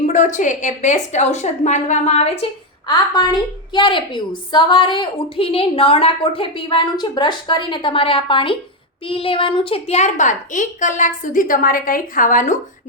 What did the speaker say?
લીમડો છે એ બેસ્ટ ઔષધ માનવામાં આવે છે. આ પાણી ક્યારે પીવું? સવારે ઉઠીને નરણા કોઠે પીવાનું છે. બ્રશ કરીને તમારે આ પાણી પી લેવાનું છે. ત્યારબાદ 1 કલાક સુધી તમારે કંઈ ખાવાનું.